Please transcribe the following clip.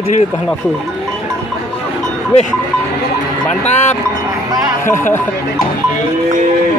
Di tanahku. Wih, mantap.